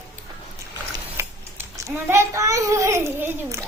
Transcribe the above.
મને તો.